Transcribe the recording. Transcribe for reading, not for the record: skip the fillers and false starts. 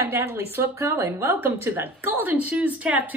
I'm Natalie Slipko, and welcome to the Golden Shoes Tattoo.